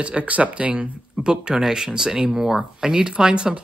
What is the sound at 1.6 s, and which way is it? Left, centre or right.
Speech, centre.